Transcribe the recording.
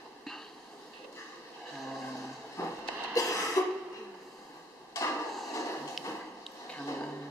Camera.